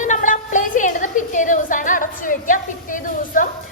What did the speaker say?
നമ്മൾ അപ്ലൈ ചെയ്യേണ്ടത് പിറ്റേ ദിവസമാണ്. അടച്ചു വെക്കുക. പിറ്റേ ദിവസം.